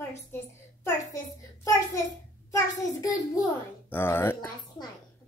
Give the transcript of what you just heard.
Versus good one. All right. Last night.